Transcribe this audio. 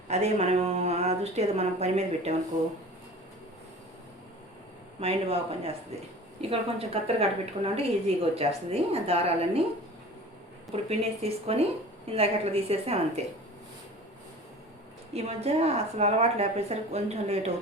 అదే మనం ఆ దృష్టి ఏదో మనం పని మీద పెట్టామనుకో, మైండ్ బాగా పనిచేస్తుంది. ఇక్కడ కొంచెం కత్తెర కట్ట పెట్టుకున్నామంటే ఈజీగా వచ్చేస్తుంది ఆ దారాలన్నీ. ఇప్పుడు పిన్నేసి తీసుకొని ఇందాక అట్లా తీసేసాం అంతే. ఈ మధ్య అసలు అలవాటు లేకపోయేసరికి కొంచెం లేట్ అవుతుంది.